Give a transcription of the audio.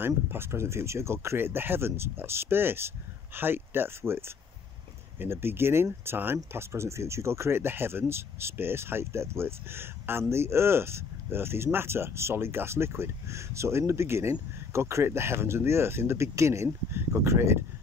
Past, present, future, God created the heavens. That's space, height, depth, width. In the beginning, time, past, present, future, God created the heavens, space, height, depth, width, and the earth. Earth is matter, solid, gas, liquid. So in the beginning, God created the heavens and the earth. In the beginning, God created